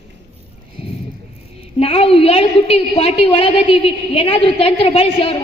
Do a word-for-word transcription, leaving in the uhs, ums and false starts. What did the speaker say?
ನಾವು ಏಳು ಕುಟ್ಟಿ ಕ್ವಾಟಿ ಒಳಗದೀವಿ. ಏನಾದ್ರೂ ತಂತ್ರ ಬಳಸಿ ಅವ್ರ.